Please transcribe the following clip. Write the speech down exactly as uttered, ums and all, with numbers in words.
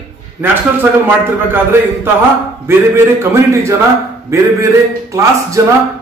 National struggle ಮಾಡ್ತಿರ್ಬೇಕಾದ್ರೆ ಇಂತಹ ಬೇರೆ ಬೇರೆ ಕಮ್ಯುನಿಟಿ ಜನ, ಬೇರೆ ಬೇರೆ ಕ್ಲಾಸ್ ಜನ.